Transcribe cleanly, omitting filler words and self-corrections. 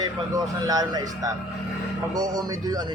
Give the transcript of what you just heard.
Pag oras ng lalo na stock, mag-uumido yung ano.